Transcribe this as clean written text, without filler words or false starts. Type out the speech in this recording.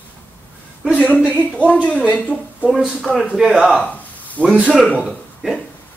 그래서 여러분들 이 오른쪽에서 왼쪽 보는 습관을 들여야 원서를 보든, 예?